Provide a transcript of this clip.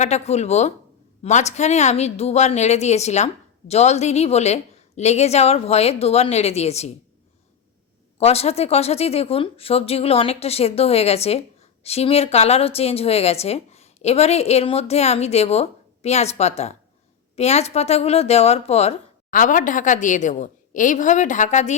ঢাকাটা খুলবো। মাঝখানে আমি দুবার নেড়ে দিয়েছিলাম, জল দিইনি বলে লেগে যাওয়ার ভয়ে দুবার নেড়ে দিয়েছি। কষাতে কষাতেই দেখুন সবজিগুলো অনেকটা সেদ্ধ হয়ে গেছে, শিমের কালারও চেঞ্জ হয়ে গেছে। এবারে এর মধ্যে আমি দেব পেঁয়াজ পাতা। পেঁয়াজ পাতাগুলো দেওয়ার পর আবার ঢাকা দিয়ে দেব। এইভাবে ঢাকা দিয়ে।